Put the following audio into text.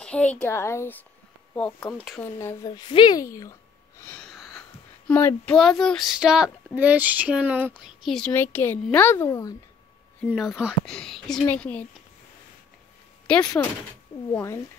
Hey guys, welcome to another video. My brother stopped this channel. He's making another one. Another one. He's making a different one.